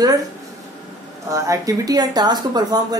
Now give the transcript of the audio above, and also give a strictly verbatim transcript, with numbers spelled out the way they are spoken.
Activity and task को perform.